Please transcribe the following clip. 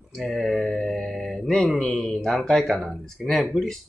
年に何回かなんですけどね、ブリス